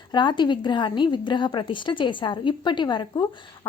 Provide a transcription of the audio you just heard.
రాతి విగ్రహాన్ని విగ్రహ ప్రతిష్ఠ చేశారు. ఇప్పటి వరకు.